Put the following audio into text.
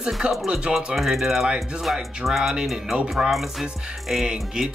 There's a couple of joints on here that I like, just like Drowning and No Promises and Get.